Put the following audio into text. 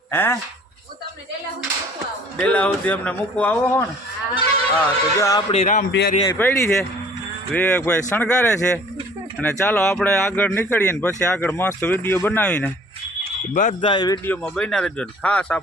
હે, ડેલા સુધી અમને મૂકવા આવો હો ને? હા, તો જો આપણી રામ પ્યારી અહીં પડી છે, વિવેકભાઈ શણગારે છે. અને ચાલો આપણે આગળ નીકળીએ ને પછી આગળ મસ્ત વિડીયો બનાવીને બધા વિડીયોમાં બન્યા રહેજો ને ખાસ.